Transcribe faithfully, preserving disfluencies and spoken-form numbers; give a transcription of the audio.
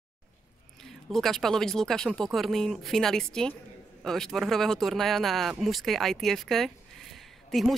Lukáš Palovič s Lukášom Pokorným, finalisti štvorhrového turnaja na mužskej í té efke. Tých muž